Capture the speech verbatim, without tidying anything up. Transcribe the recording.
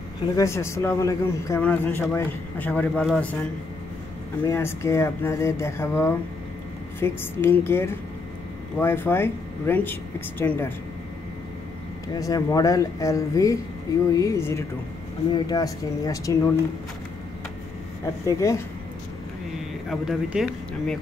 Hello guys, আসসালামু আলাইকুম। কেমন আছেন সবাই? আশা করি ভালো আছেন। আমি আজকে আপনাদের দেখাবো ফিক্স লিঙ্কের wifi range extender, ঠিক আছে, model L V U E zero two. আমি এটা আজকে নিয়ে আসছি নুন অ্যাপ থেকে আবুধাবিতে। আমি।